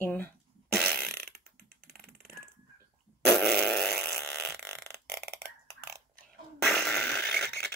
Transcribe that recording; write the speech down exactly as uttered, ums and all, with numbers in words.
Im.